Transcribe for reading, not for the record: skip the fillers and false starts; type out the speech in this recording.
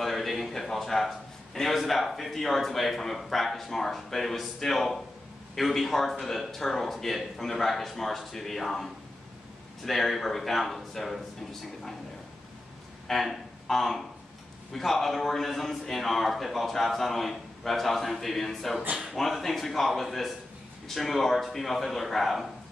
They were digging pitfall traps, and it was about 50 yards away from a brackish marsh, but it was still, it would be hard for the turtle to get from the brackish marsh to the area where we found it, so it's interesting to find it there. And we caught other organisms in our pitfall traps, not only reptiles and amphibians. So one of the things we caught was this extremely large female fiddler crab.